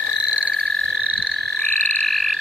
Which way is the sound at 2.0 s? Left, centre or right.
Centre.